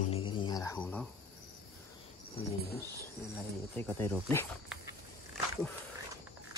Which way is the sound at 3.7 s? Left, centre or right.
Centre.